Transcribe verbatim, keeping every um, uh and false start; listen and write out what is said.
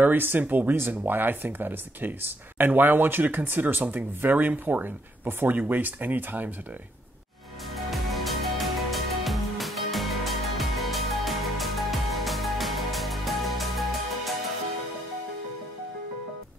Very simple reason why I think that is the case, and why I want you to consider something very important before you waste any time today.